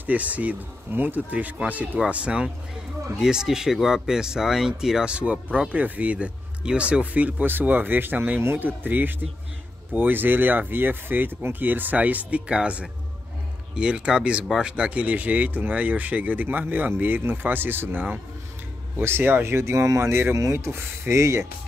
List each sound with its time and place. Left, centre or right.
0.0 s speech: right
3.2 s speech: centre; by 19.4 s right
19.4 s speech: right